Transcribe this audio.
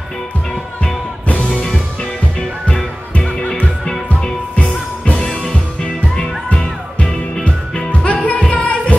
Okay, guys,